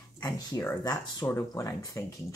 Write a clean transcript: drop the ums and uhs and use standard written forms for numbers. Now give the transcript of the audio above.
and here. That's sort of what I'm thinking.